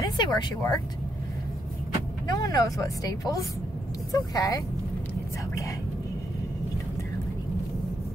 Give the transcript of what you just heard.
I didn't say where she worked. No one knows what Staples. It's okay. It's okay. Shh, don't tell anyone.